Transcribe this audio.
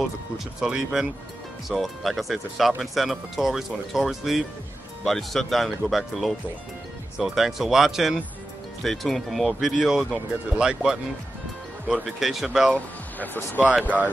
The cruise ships are leaving. So like I said, it's a shopping center for tourists. When the tourists leave, everybody shut down and they go back to local. So thanks for watching. Stay tuned for more videos. Don't forget to like button, notification bell, and subscribe, guys.